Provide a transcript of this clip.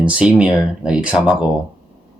Same year, nag-exam ako.